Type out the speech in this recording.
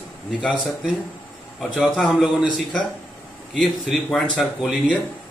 निकाल सकते हैं। और चौथा हम लोगों ने सीखा कि if three points are collinear।